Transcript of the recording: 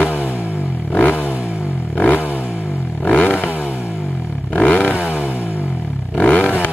(no speech)